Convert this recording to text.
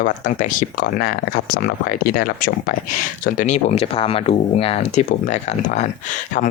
วัตต์ตั้งแต่คลิปก่อนหน้านะครับสำหรับใครที่ได้รับชมไป ส่วนตัวนี้ผมจะพามาดูงานที่ผมได้การทำ